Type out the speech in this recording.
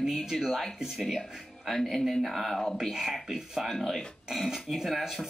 Need you to like this video, and then I'll be happy, finally. Ethan asked for